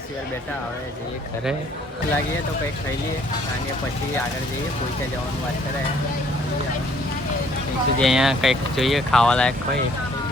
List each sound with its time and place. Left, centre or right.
7.9 s speech: centre